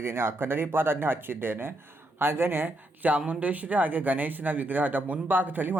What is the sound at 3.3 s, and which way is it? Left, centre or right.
Speech, right.